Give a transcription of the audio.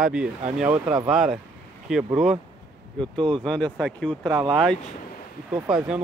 Sabe, a minha outra vara quebrou. Eu tô usando essa aqui ultralight e tô fazendo